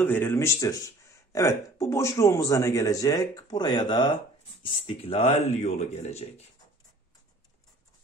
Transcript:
Verilmiştir. Evet, bu boşluğumuza ne gelecek? Buraya da İstiklal yolu gelecek.